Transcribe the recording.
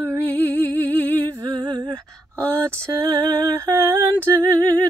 River attended.